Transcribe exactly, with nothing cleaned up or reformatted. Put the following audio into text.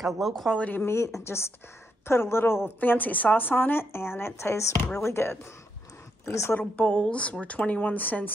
A low quality meat and just put a little fancy sauce on it, and it tastes really good. These little bowls were twenty-one cents.